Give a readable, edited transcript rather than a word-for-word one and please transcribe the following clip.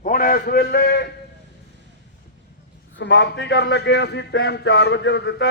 ہن اس ویلے سماپتی کرن لگے ہاں اسیں، ٹائم 4 وجے دا دتا۔